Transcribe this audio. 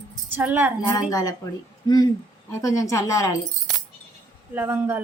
చల్లార. లవంగాల పొడి. అది కొంచెం చల్లారాలి. లవంగాల.